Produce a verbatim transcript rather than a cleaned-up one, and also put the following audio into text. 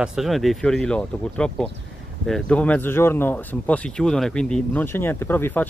La stagione dei fiori di loto, purtroppo eh, dopo mezzogiorno un po' si chiudono e quindi non c'è niente, però vi faccio